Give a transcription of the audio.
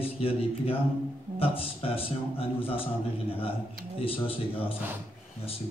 Qui a des plus grandes participations à nos assemblées générales. Et ça, c'est grâce à vous. Merci.